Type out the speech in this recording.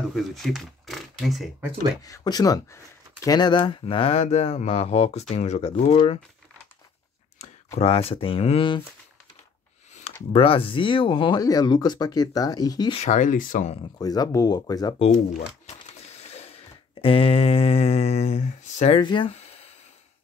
Coisa do tipo. Nem sei, mas tudo bem. Continuando. Canadá, nada. Marrocos tem um jogador. Croácia tem um. Brasil, olha, Lucas Paquetá e Richarlison. Coisa boa, coisa boa. Sérvia.